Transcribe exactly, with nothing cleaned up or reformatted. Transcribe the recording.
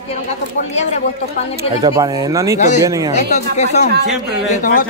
Quiero un gato por liebre, vos estos panes vienen. Estos panes enanitos vienen. ¿Estos qué son? Siempre le